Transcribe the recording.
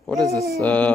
What is this?